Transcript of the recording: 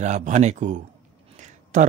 भनेको। तर।